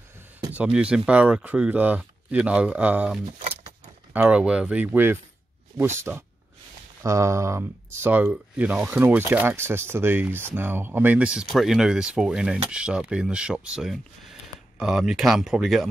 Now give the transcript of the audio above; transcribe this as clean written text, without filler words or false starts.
So I'm using Barracuda, you know, Arroworthy with Worcester. So, you know, I can always get access to these now. I mean, this is pretty new, this 14 inch, so it'll be in the shop soon. You can probably get them.